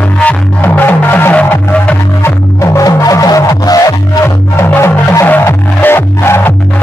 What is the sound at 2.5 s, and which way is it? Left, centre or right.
Music, left.